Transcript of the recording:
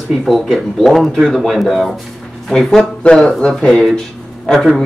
People getting blown through the window. We flip the page after we